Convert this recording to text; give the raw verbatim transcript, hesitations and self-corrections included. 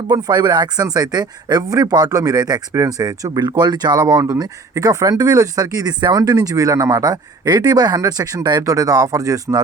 Carbon fibre accents అయితే every పార్ట్లో మీరు అయితే ఎక్స్పీరియన్స్ చేయొచ్చు. బిల్డ్ క్వాలిటీ చాలా బాగుంటుంది. ఇక ఫ్రంట్ వీల్ వచ్చేసరికి ఇది seventeen inch wheel అన్నమాట. Eighty by hundred section tyre తోటి అయితే ఆఫర్ చేస్తున్నారు.